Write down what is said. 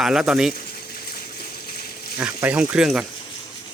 แล้วตอนนี้ อ่ะไปห้องเครื่องก่อน